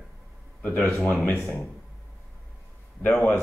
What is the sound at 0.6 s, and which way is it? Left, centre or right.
Speech, left.